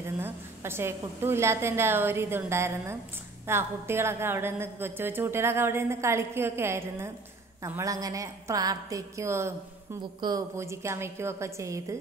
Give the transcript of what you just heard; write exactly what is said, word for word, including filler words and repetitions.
പക്ഷേ കുട്ടുമില്ലാത്തതിന്റെ ആ ഒരു ഇതുണ്ടായിരുന്നു. ആ കുട്ടികളൊക്കെ അവിടെ നിന്ന്, കൊച്ചു കൊച്ചു കുട്ടികളൊക്കെ അവിടെ നിന്ന് കളിക്കുകയൊക്കെ ആയിരുന്നു. നമ്മളങ്ങനെ പ്രാർത്ഥിക്കുകയോ ബുക്ക് പൂജിക്കാൻ വയ്ക്കുകയൊക്കെ ചെയ്ത്.